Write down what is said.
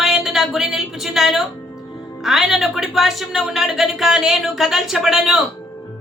యందు నా గురి నిలుపుచున్నాను. ఆయన నా కుడి పార్శ్వమున ఉన్నాడు గనుక నేను కదల్చబడను.